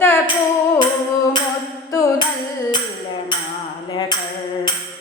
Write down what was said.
പൂവുമൊത്തു നല്ല മാലകൾ.